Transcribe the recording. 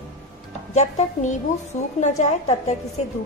जब तक नींबू सूख न जाए तब तक इसे धूप।